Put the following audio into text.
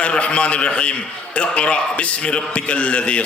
রহমানির রহিম, ইকরা বিসমি রাব্বিকাল্লাযী।